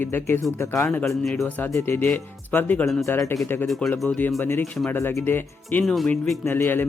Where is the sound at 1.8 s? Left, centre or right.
Left.